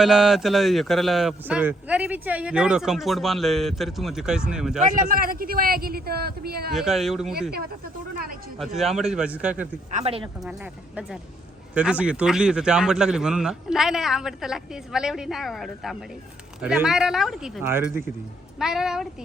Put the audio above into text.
त्याला हे करायला सगळे गरिबीच्या हे करायचं एवढं कंपाऊंड बांधलंय तरी तू म्हणते काहीच नाही, म्हणजे असं पडलं मग आता किती वया गेली तर तुम्ही हे काय एवढी मोठी? एकटे होता तर तोडून आणायची होती. आता ती आंबट्याची भाजी काय करते? आंबाडे नको मला आता, बस झालं. त्या दिवशी तोडली तर ते आंबट लागली म्हणून ना. नाही नाही, आंबट तर लागतेच मला, एवढी नाही आवडत आंबडे. तिला मायराला आवडती पण. आयुर्वेदिक किती. मायराला आवडती.